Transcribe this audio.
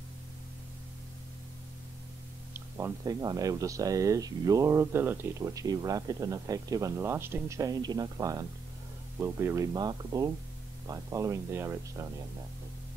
One thing I'm able to say is your ability to achieve rapid and effective and lasting change in a client will be remarkable by following the Ericksonian method.